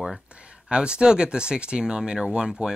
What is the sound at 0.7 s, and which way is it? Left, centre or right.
Speech, right.